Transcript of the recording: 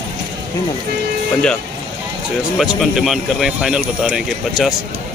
50। 55 demand कर रहे हैं, फाइनल बता रहे हैं कि 50।